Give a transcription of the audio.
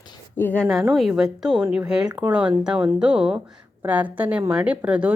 ಈಗ ನಾನು ಇವತ್ತು ನೀವು ಹೇಳ್ಕೊಳ್ಳೋ ಅಂಥ ಒಂದು ಪ್ರಾರ್ಥನೆ ಮಾಡಿ. ಪ್ರದೋಷ.